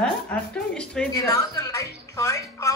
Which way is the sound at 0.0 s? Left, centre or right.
Centre.